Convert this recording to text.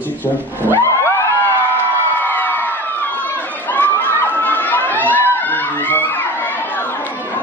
10점. 1, 2, 3.